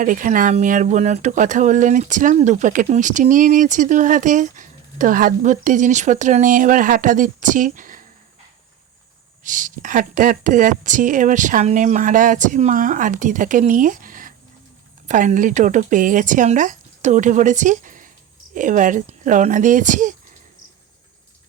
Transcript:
আর এখানে আমি আর বোনও একটু কথা বলে নিচ্ছিলাম। দু প্যাকেট মিষ্টি নিয়ে নিয়েছি দু হাতে, তো হাত ভর্তি জিনিসপত্র নিয়ে এবার হাঁটা দিচ্ছি, হাঁটতে হাঁটতে যাচ্ছি। এবার সামনে মারা আছে, মা আর দিদাকে নিয়ে ফাইনালি টোটো পেয়ে গেছি আমরা, তো উঠে পড়েছি, এবার রওনা দিয়েছি।